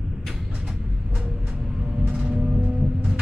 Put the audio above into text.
(no speech)